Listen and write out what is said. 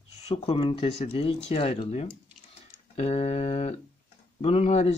Su komünitesi diye ikiye ayrılıyor. Bunun haricinde